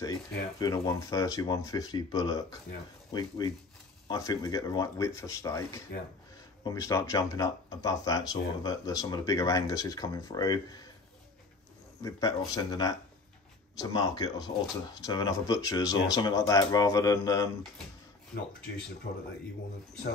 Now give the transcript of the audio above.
Yeah. Doing a 130, 150 bullock. Yeah. I think we get the right width of steak. Yeah. When we start jumping up above that, sort of some of the bigger Anguses coming through, we're better off sending that to market or to another butcher's or something like that, rather than not producing a product that you want to sell.